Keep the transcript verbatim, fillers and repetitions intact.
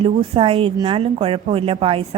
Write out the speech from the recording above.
ലൂസായിരുന്നാലും കുഴപ്പമില്ല പായസം.